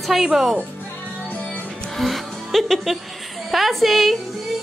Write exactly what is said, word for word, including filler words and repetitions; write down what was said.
Table. Percy!